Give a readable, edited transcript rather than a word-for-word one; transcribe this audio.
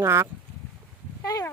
Ngọt.